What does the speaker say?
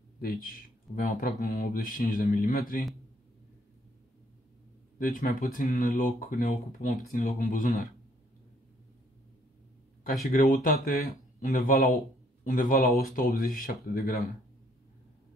Deci avem aproape un 85 de milimetri. Deci mai puțin loc, ne ocupăm mai puțin loc în buzunar. Ca și greutate, undeva la 187 de grame.